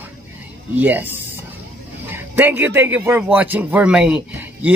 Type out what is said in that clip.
Yes. Thank you for watching for my